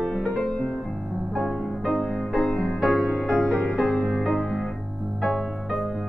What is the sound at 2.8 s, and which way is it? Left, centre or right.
Music, centre.